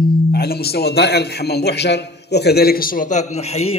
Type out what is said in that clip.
على مستوى دائرة حمام بوحجر، وكذلك السلطات نحيي.